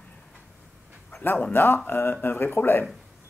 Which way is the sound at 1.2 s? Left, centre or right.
Left.